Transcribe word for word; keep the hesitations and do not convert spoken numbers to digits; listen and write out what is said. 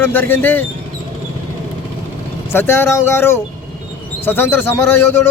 జరిగింది. సత్యారావు గారు స్వతంత్ర సమరయోధుడు.